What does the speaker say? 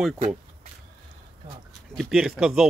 Мойку. Теперь сказал.